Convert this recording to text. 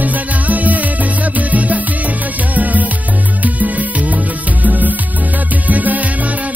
زلائے بصبر بہتی کشا۔